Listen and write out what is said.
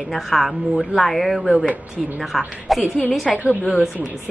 นะคะ Mood Liar Velvet Tint นะคะ สีที่ลิลลี่ใช้คือเบอร์